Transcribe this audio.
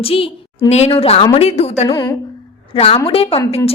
నేను రాముడి దూతను, రాముడే పంపించాడు.